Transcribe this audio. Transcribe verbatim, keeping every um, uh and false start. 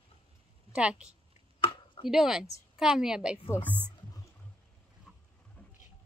Taki. You don't want? Come here by force.